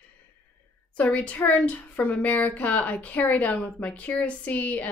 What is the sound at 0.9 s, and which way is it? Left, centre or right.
A woman's voice, centre.